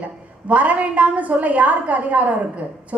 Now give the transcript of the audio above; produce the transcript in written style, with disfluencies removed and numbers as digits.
வர வேண்டாம்னு சொல்ல யாருக்கு அதிகாரம் இருக்கு?